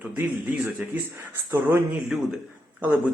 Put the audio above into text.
Туди лізуть якісь сторонні люди. Але будь